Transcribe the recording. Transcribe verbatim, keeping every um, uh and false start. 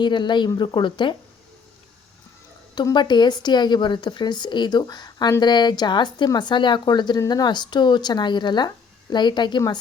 ನೀರೆಲ್ಲ ಇಂಬ್ರುಕೊಳ್ಳುತ್ತೆ. ತುಂಬ ಟೇಸ್ಟಿಯಾಗಿ ಬರುತ್ತೆ ಫ್ರೆಂಡ್ಸ್ ಇದು. ಅಂದರೆ ಜಾಸ್ತಿ ಮಸಾಲೆ ಹಾಕೊಳ್ಳೋದ್ರಿಂದನೂ ಅಷ್ಟು ಚೆನ್ನಾಗಿರಲ್ಲ, ಲೈಟಾಗಿ ಮಸಾಲೆ.